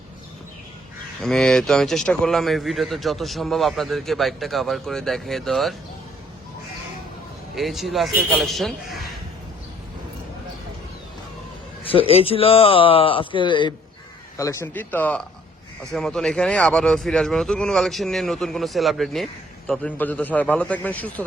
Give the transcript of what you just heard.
আমি চেষ্টা করলাম এই ভিডিওতে যত সম্ভব আপনাদেরকে বাইকটা কভার করে দেখিয়ে দেওয়ার। এই ছিল আজকের কালেকশন। সো এই ছিল আজকের এই কালেকশনটি। তো আজকের মতন এখানে, আবারও ফিরে আসবো নতুন কোনো কালেকশন নিয়ে, নতুন কোনো সেল আপডেট নিয়ে। ততদিন পর্যন্ত সবাই ভালো থাকবেন, সুস্থ।